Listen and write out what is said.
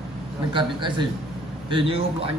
Mình cần những cái gì? Thì như hôm nọ anh.